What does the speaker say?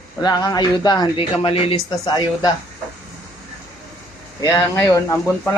Wala kang ayuda, hindi ka malilista sa ayuda. Kaya ngayon, ambon pa.